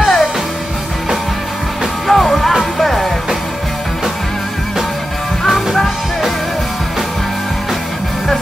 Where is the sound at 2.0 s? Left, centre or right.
Centre.